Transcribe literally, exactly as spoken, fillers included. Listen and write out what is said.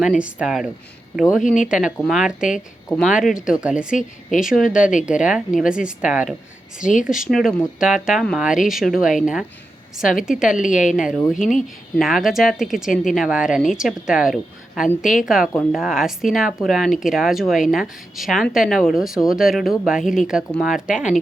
జన్మనిస్తాడు. రోహిణి తన కుమార్తె, కుమారుడితో కలిసి యశోద దగ్గర నివసిస్తారు. శ్రీకృష్ణుడు ముత్తాత మారీషుడు అయిన సవితి తల్లి అయిన రోహిణి నాగజాతికి చెందిన వారని చెబుతారు. అంతేకాకుండా హస్తినాపురానికి రాజు అయిన శాంతనవుడు సోదరుడు బాహ్లిక కుమార్తె అని.